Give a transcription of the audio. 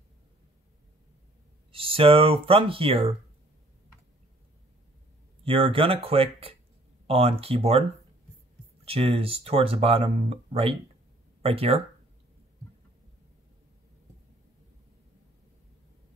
So from here, you're gonna click on keyboard, which is towards the bottom right, right here.